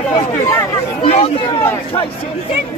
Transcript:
He's in.